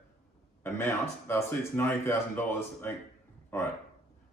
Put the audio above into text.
amount, they'll see it's $90,000 and think, all right,